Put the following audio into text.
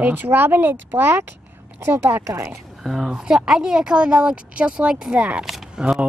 It's robin, it's black. It's not that kind. Oh. So I need a color that looks just like that. Oh.